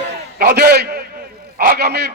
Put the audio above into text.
কাজেই আগামী।